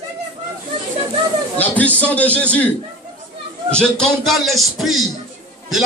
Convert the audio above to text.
La puissance de Jésus. Je condamne l'esprit de la